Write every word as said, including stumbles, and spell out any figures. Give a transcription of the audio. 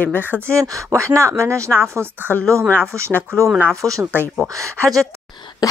ماخذين، وحنا ماناش نعرفوا نستغلوه، ما نعرفوش ناكلوه، ما نعرفوش نطيبوه. حاجة.